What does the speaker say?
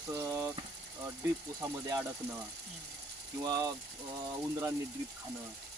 Drip ऊसामध्ये अडकणं किंवा उंदरांनी drip खाणं.